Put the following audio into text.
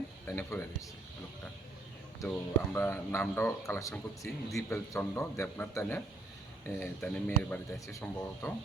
তাই পড়ে রয়েছে লোকটা। তো আমরা নামটাও কালেকশন করছি, দীপেল চন্দ্র দেবনাথ। তাই মেয়ের বাড়িতে আছে সম্ভবত।